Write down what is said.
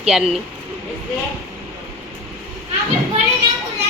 ક્યારની.